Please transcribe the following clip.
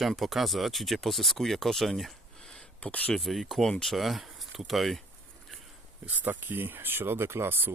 Chciałem pokazać, gdzie pozyskuję korzeń pokrzywy i kłącze. Tutaj jest taki środek lasu.